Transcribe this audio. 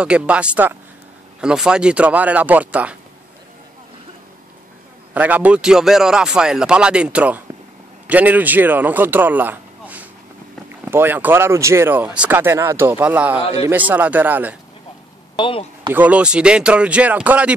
Che basta a non fargli trovare la porta. Regabutti, ovvero Raffael, palla dentro. Gianni Ruggiero non controlla. Poi ancora Ruggiero, scatenato, palla rimessa laterale. Nicolosi dentro Ruggiero, ancora di